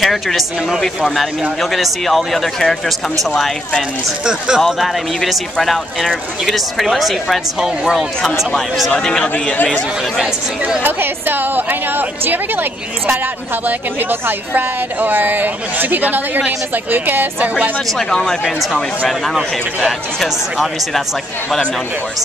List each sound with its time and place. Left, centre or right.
0.0 s speech: centre
4.2 s speech: centre
4.7 s speech: centre
8.9 s speech: centre
10.8 s speech: right
17.9 s speech: centre